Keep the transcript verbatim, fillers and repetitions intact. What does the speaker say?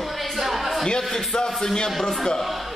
Нет фиксации, нет броска.